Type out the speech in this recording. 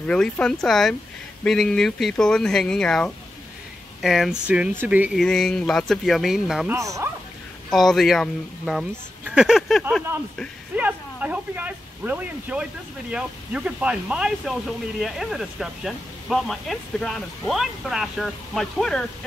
Really fun time meeting new people and hanging out, and soon to be eating lots of yummy nums. All the nums. Nums. So yes, I hope you guys really enjoyed this video. You can find my social media in the description, but my Instagram is Blind Thrasher, my Twitter